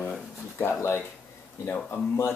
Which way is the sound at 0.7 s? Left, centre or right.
Left.